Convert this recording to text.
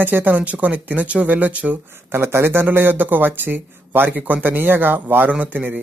చేత నుంచుకొని తినుచూ వెళ్ళుచు తన తల్లిదండ్రుల యొద్దకు వచ్చి వారికి కొంత నీయగా వారును తినిరి.